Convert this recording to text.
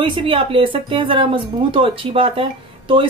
कोई से भी आप ले सकते हैं, ज़रा मजबूत हो अच्छी बात है। तो।